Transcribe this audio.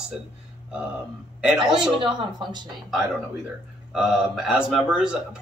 And I don't even know how I'm functioning. I don't know either. As members,